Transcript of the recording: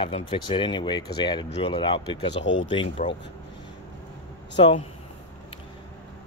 Have them fix it anyway because they had to drill it out because the whole thing broke. So.